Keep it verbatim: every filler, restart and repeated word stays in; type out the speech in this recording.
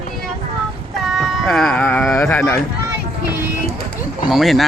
อ่าถ่ายหน่อย มองไม่เห็นหน้า